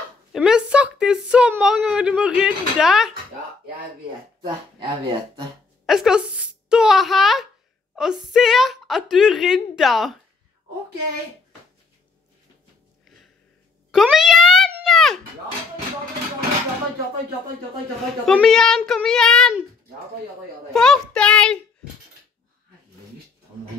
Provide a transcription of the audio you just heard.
Men jeg har sagt det så mange ganger, du må rydde. Ja, jeg vet det. Jeg vet det. Jeg skal stå her og se at du rydder. Ok. Kom igjen! Ja da, ja da, ja da, ja da, ja da, ja da, ja da, ja da. Kom igjen, kom igjen! Ja da, ja da, ja da. Fort deg! Herre lytta.